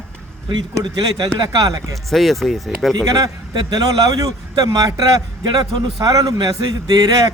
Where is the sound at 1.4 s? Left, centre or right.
Right.